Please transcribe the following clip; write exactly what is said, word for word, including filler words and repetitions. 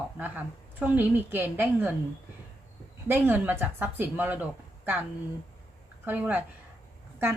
นะคะ ช่วงนี้มีเกณฑ์ได้เงิน ได้เงินมาจากทรัพย์สินมรดกการ เขาเรียกว่าอะไร การ